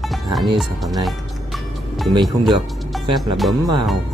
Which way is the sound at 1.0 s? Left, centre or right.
Centre.